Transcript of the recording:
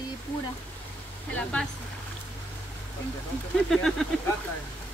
Pura. Se la paso.